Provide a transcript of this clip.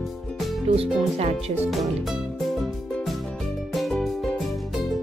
2 spoons add చేసుకోవాలి.